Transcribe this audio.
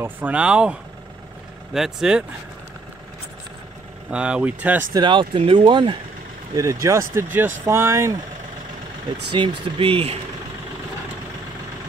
So for now, that's it. We tested out the new one. It adjusted just fine. It seems to be